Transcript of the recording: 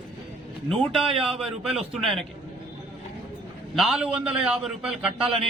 150 రూపాయలు వస్తున్నాయి ఆయనకి. 450 రూపాయలు కట్టాలని.